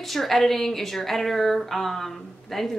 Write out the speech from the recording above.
Picture editing, is your editor, anything.